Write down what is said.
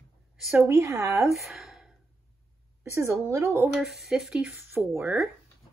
So we have, this is a little over 54.